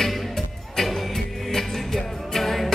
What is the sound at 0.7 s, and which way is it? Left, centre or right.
Music, centre.